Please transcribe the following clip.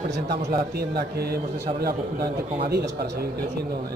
Presentamos la tienda que hemos desarrollado conjuntamente con Adidas para seguir creciendo.